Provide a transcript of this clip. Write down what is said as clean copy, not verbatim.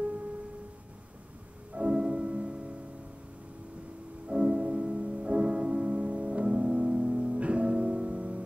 (no speech)